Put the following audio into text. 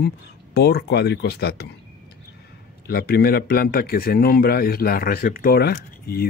por Quadricostatum. La primera planta que se nombra es la receptora y